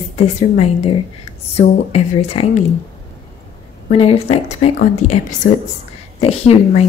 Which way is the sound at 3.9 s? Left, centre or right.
Left.